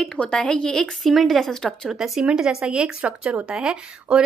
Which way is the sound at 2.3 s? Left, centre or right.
Centre.